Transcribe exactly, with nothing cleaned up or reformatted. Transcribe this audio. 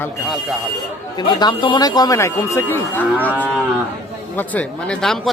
হালকা। হালকা হালকা। কিন্তু দাম তো মনে হয় কমে নাই, কমছে কি? কমছে মানে দাম।